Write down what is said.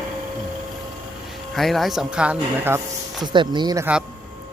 ไฮไลท์สำคัญนะครับ สเต็ปนี้นะครับ